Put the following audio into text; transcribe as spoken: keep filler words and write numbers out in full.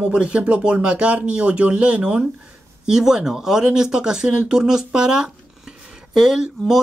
Por ejemplo Paul McCartney o John Lennon. Y bueno, ahora en esta ocasión el turno es para el